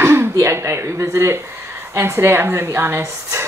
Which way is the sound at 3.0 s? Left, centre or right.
Right.